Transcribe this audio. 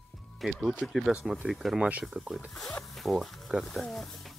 И тут у тебя, смотри, кармашек какой-то. О, как-то.